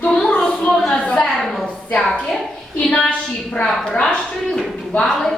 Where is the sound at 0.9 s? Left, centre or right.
Centre.